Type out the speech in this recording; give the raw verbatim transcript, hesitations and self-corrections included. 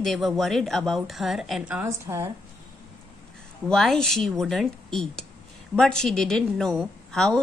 They were worried about her and asked her why she wouldn't eat. But she didn't know how.